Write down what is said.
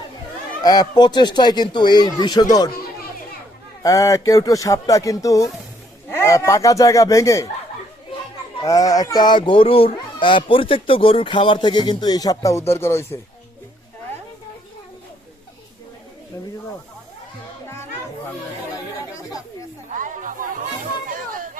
প্রচেষ্টায় কিন্তু এই বিষধর কেউটো সাপটা কিন্তু পাকা জায়গা ভেঙে একটা গরুর পরিত্যক্ত গরুর খাবার থেকে কিন্তু এই সাপটা উদ্ধার করা হয়েছে।